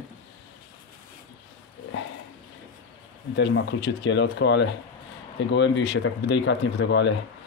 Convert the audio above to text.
Też ma króciutkie lotko, ale te gołębie już się tak delikatnie tego, ale